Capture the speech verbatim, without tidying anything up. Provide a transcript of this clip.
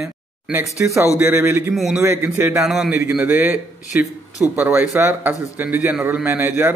Next Saudi അറേബ്യയിലേക്ക് മൂന്ന് vacancy ആയിട്ടാണ് വന്നിരിക്കുന്നത്. Shift supervisor, assistant general manager.